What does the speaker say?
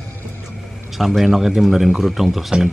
Sampai Enok itu benerin kerudung tuh saking.